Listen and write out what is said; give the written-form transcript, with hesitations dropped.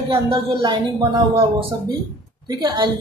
के अंदर जो लाइनिंग बना हुआ है वो सब भी, ठीक है।